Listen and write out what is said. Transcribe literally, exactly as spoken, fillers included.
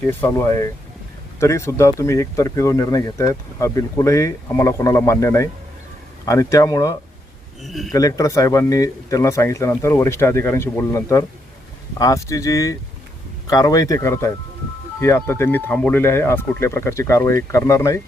केस चालू आहे, तरीसुद्धा तुम्ही एकतर्फी जो निर्णय घेतायत हा बिलकुलही आम्हाला कोणाला मान्य नाही. आणि त्यामुळं कलेक्टर साहेबांनी त्यांना सांगितल्यानंतर, वरिष्ठ अधिकाऱ्यांशी बोलल्यानंतर आजची जी कारवाई ते करतायत ही आता त्यांनी थांबवलेली आहे. आज कुठल्या प्रकारची कारवाई करणार नाही.